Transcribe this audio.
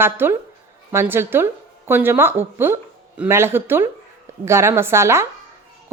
தூள், மஞ்சள் தூள், கொஞ்சமாக உப்பு, மிளகுத்தூள், கரம் மசாலா.